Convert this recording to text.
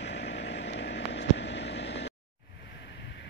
(no speech)